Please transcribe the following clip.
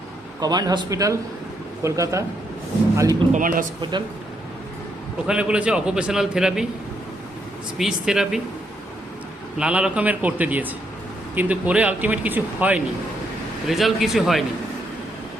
Command hospital, Kolkata, Alipore command hospital. ওখানে বলেছে occupational therapy, speech therapy নানা রকমের করতে দিয়েছে, কিন্তু করে আলটিমেট কিছু হয়নি, রেজাল্ট কিছু হয়নি।